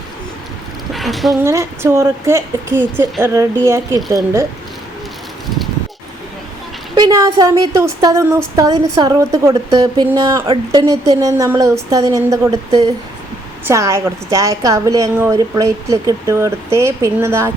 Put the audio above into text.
അപ്പോൾ ഇങ്ങനെ ചോറൊക്കെ കീച്ച് റെഡിയാക്കിയിട്ടുണ്ട്. പിന്നെ ആ സമയത്ത് ഉസ്താദ് ഒന്ന് ഉസ്താദിന് സർവത്ത് കൊടുത്ത്, പിന്നെ ഉടനെ തന്നെ നമ്മൾ ഉസ്താദിന് എന്ത് കൊടുത്ത്, ചായ കൊടുത്ത്. ചായക്ക് അവല് അങ്ങ് ഒരു പ്ലേറ്റിലേക്ക് ഇട്ട് കൊടുത്ത്. പിന്നെ ഇതാ.